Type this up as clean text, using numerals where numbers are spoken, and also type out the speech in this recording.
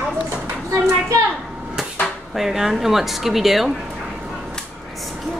Play your gun. And what, Scooby-Doo?